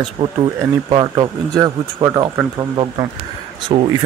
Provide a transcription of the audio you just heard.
Transport to any part of India which were open from lockdown. So if